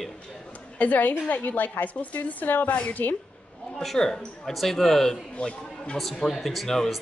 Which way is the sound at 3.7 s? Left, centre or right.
Centre.